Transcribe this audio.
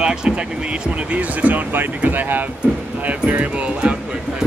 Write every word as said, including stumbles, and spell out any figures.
Actually, technically, each one of these is its own byte because I have I have variable output. I have